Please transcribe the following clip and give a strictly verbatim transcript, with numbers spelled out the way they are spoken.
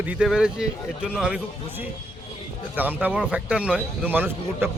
দিতে পেরেছি, এর জন্য আমি খুব খুশি। দামটা বড় ফ্যাক্টর নয়, কিন্তু মানুষ কুকুরটা।